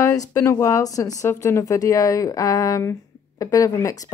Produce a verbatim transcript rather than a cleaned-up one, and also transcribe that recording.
It's been a while since I've done a video, um, a bit of a mixed